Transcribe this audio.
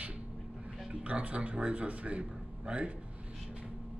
To concentrate the flavor, right?